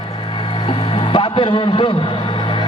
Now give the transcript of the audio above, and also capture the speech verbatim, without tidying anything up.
বাপের মন তো।